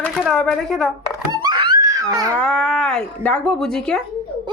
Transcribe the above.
রেখে দাও, এবার রেখে দাও। আয়, ডাকবো বুঝিকে।